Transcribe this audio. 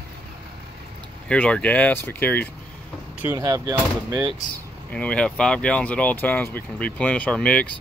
Here's our gas. We carry 2.5 gallons of mix, and then we have 5 gallons at all times. We can replenish our mix.